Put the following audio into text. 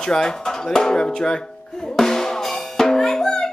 Dry. Let Andrew have a try. Cool.